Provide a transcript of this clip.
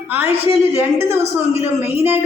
ആഴ്ചയിൽ 2 ദിവസമെങ്കിലും മെയിനായിട്ട്.